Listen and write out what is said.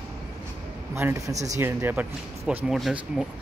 Minor differences here and there, but of course more.